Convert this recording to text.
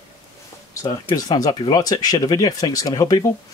So give us a thumbs up if you liked it, share the video if you think it's going to help people.